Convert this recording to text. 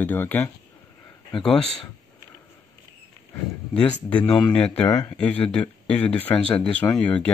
Video, okay? Because this denominator, if you differentiate this one, you get.